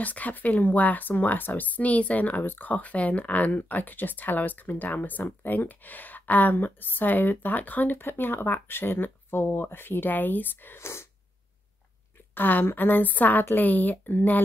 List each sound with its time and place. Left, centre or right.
0.0 s speech: left
12.4 s speech: left